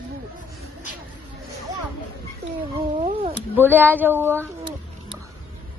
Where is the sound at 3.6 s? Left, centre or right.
Centre.